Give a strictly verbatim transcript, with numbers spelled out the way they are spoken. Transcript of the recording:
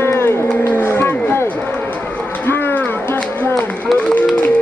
Simple. Yeah, good one, baby.